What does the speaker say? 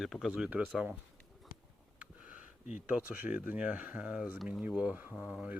Pokazuje tyle samo. I to, co się jedynie zmieniło,